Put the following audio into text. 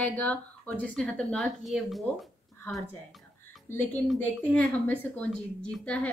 और जिसने ख़त्म ना किए वो हार जाएगा। लेकिन देखते हैं हम में से कौन जीतता है।